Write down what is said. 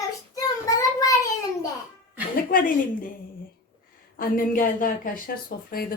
Uçtum, balık var elimde. Balık var elimde. Annem geldi arkadaşlar. Sofrayı da